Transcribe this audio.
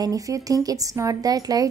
And if you think it's not that light,